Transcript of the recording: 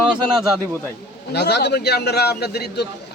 আছে না যা দিব তাই। না যা দেবেন কি আপনারা আপনাদের ইজ্জত।